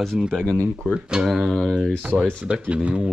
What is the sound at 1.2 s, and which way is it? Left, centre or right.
Speech, centre.